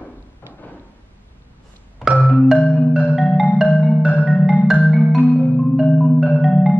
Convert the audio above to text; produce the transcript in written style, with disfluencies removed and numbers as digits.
(no speech)